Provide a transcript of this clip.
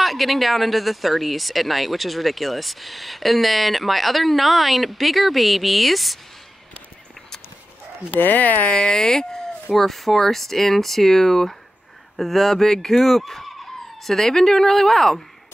Getting down into the 30s at night, which is ridiculous. And then my other 9 bigger babies, they were forced into the big coop. So they've been doing really well.